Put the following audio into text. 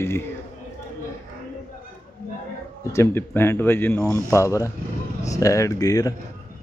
G. HMT 65 by G, naan power, side gear.